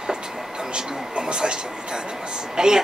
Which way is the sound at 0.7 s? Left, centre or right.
Right.